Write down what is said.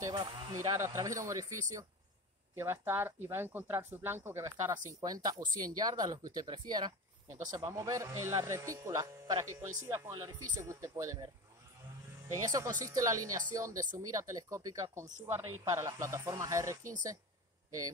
Usted va a mirar a través de un orificio que va a estar y va a encontrar su blanco que va a estar a 50 o 100 yardas, lo que usted prefiera. Entonces vamos a ver en la retícula para que coincida con el orificio que usted puede ver. En eso consiste la alineación de su mira telescópica con su barril para las plataformas AR-15.